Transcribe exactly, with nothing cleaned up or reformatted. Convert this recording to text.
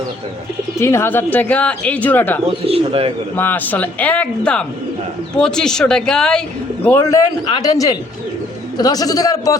তিন হাজার টাকা এই জোড়াটা। পঁচিশশো টাকা করে। মাশাআল্লাহ, একদম পঁচিশশো টাকায় গোল্ডেন আর্ট এঞ্জেল। তো দর্শক, যদি কারো।